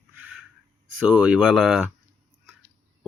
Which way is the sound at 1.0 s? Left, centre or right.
Centre.